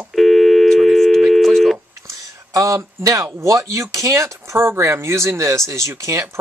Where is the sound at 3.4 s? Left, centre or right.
Right.